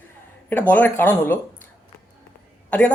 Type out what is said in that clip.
এটা বলার কারণ হলো, আজকে একটা